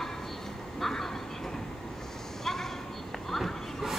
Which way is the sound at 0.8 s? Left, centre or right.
Centre.